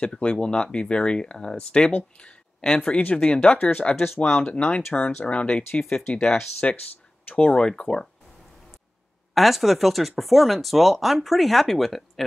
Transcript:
Typically will not be very stable. And for each of the inductors, I've just wound 9 turns around a T50-6 toroid core. As for the filter's performance, well, I'm pretty happy with it. It